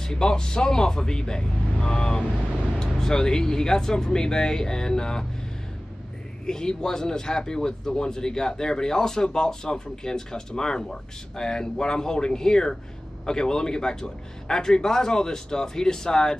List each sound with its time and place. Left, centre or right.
0.0 s speech: centre
6.4 s speech: centre